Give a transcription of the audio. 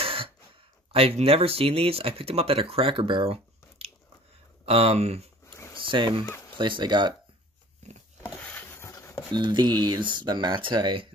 I've never seen these. I picked them up at a Cracker Barrel. Same place I got these, the Mate.